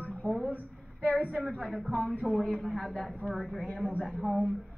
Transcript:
Holes. Very similar to like a Kong toy if you have that for your animals at home.